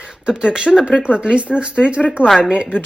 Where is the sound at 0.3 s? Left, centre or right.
Right.